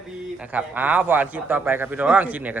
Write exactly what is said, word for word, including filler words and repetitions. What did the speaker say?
นะครับอ้าวพออ่านคลิปต่อไปครับพี่น้องคลิปเนี่ย